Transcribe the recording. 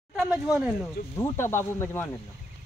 मेजबान एलो? दूटा बाबू मेजबान एलो।